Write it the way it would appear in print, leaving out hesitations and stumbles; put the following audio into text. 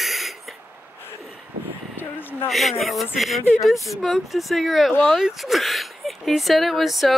Joe does not know how to listen to instructions. He just smoked a cigarette while he's running. He said it was so